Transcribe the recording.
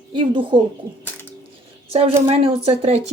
І в духовку. Це вже в мене оце третій.